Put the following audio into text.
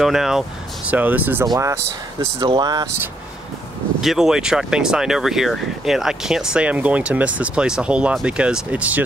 Now. So this is the last giveaway truck being signed over here, and I can't say I'm going to miss this place a whole lot because it's just